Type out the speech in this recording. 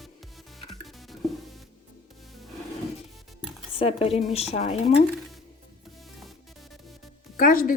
Все перемішаємо. Каждый.